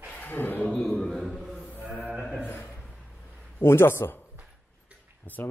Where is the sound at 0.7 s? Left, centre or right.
Centre.